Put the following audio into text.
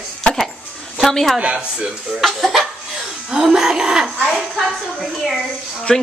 Okay, tell me how it is. Absinthe right there. Oh my god. I have cups over here. Drink.